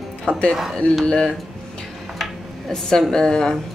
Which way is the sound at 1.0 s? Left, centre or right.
Centre.